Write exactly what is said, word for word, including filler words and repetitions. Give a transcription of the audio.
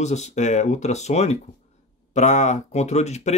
Usa é, ultrassônico para controle de pressão.